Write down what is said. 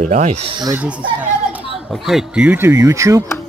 Nice. Emergency stop. Okay, do you do YouTube?